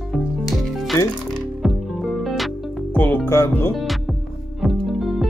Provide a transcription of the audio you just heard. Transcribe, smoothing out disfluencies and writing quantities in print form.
E colocar no.